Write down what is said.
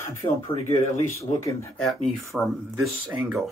I'm feeling pretty good, at least looking at me from this angle.